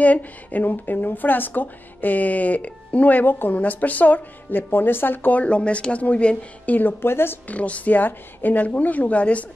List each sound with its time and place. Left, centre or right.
0.0 s speech: left
5.4 s speech: left
7.4 s speech: left